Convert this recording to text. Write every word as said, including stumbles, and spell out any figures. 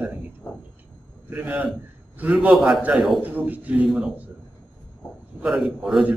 하는 게 좋아요. 이렇게. 그러면 긁어봤자 옆으로 비틀림은 없어요. 손가락이 벌어질.